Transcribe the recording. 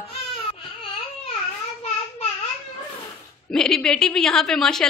मेरी बेटी भी यहाँ पे माशाअल्लाह।